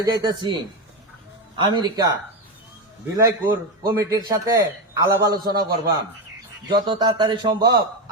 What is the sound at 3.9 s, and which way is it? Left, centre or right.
A man's voice, centre.